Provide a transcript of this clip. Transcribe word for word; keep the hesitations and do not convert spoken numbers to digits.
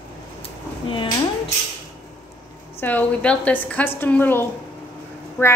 And so we built this custom little rack.